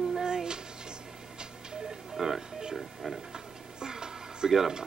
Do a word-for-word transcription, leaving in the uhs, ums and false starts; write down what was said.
Night. All right, sure, I know. Forget about it.